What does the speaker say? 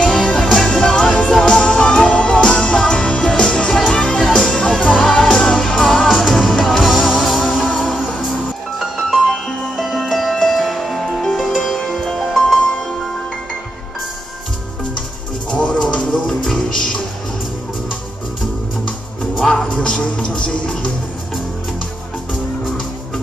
Képeket rajzol a homokba, könnycseppet a fáradt álmokra. Aranyló kisebb, vágya sincs az éjjel.